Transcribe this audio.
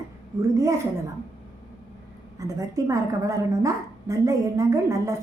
உறுதியாக சொல்லலாம். அந்த பக்தி மார்க்கம் வளரணும்னா நல்ல எண்ணங்கள், நல்ல.